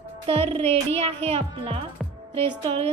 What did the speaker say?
तर रेडी आहे आपला रेस्टॉरंट.